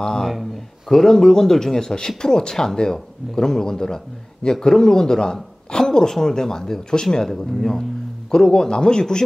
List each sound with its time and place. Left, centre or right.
0.2 s a man's voice: centre